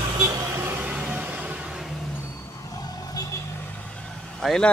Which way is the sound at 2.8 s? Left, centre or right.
Left.